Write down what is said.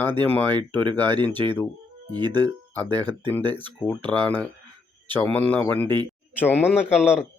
ആദ്യമായിട്ടൊരു കാര്യം ചെയ്തു. ഇത് അദ്ദേഹത്തിന്റെ സ്കൂട്ടറാണ്. ചുമന്ന വണ്ടി, ചുമന്ന കളർ.